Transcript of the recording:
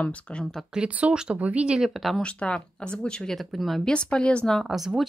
Скажем так, к лицу, чтобы вы видели, потому что озвучивать, я так понимаю, бесполезно.